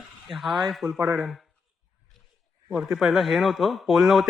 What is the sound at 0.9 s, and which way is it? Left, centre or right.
Speech, right.